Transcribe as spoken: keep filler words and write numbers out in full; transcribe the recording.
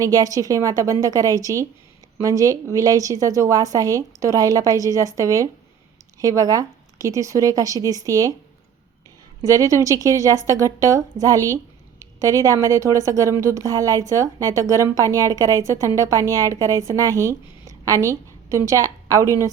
आणि गॅसची फ्लेम आता बंद करायची, म्हणजे विलायचीचा जो वास आहे तो राहिला पाहिजे जास्त वेळ. हे बघा किती सुरेख अशी दिसतीये. जरी तुमची खीर जास्त घट्ट झाली तरी त्यामध्ये थोडंसं गरम दूध घालायचं, नाहीतर गरम पाणी ॲड करायचं, थंड पाणी ॲड करायचं नाही. आणि तुमच्या आवडीनुसार.